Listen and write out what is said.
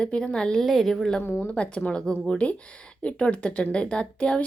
പിന്നെ നല്ല എരിവുള്ള 3 പച്ചമുളകും കൂടി ഇട്ട് കൊടുത്തിട്ടുണ്ട്. ഇത് അത്യാവശ്യം.